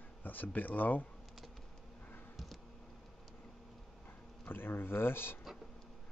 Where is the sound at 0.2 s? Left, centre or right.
Left.